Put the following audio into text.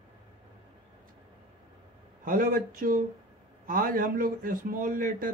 Hello बच्चों, आज हम लोग स्मॉल लेटर।